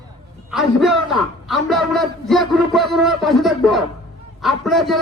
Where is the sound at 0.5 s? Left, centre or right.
Centre.